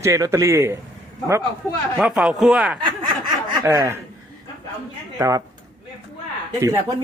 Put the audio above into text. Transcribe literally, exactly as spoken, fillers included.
เจลอตเตอรี่มา มาเฝ้าครัว เออ แต่ว่า จังซี่ล่ะเพิ่น.